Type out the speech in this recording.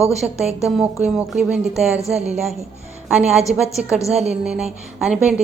बघू शकता एकदम मोकळी मोकळी भेंडी तयार झालेली आहे आणि अजिबात चिकट झालेली नाही आणि भेंडी.